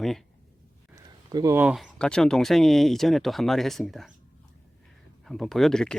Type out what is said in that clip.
그리고 같이 온 동생이 이전에 또 한 마리 했습니다. 한번 보여드릴게요.